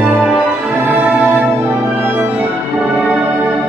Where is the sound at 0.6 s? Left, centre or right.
Right.